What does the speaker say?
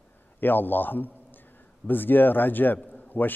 Ey Allohim, bizga Rajab va